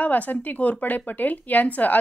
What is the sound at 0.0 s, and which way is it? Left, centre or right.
A woman's voice, left.